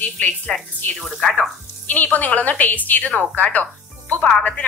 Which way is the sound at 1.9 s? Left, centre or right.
Left.